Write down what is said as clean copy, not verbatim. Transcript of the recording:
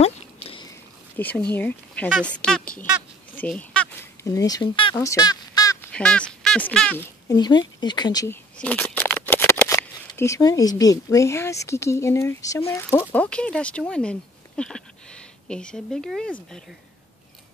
This one here has a skeeky, see? And then this one also has a skeeky. And this one is crunchy, see? This one is big. Wait, it has skeeky in there somewhere. Oh, okay, that's the one then. He said bigger is better.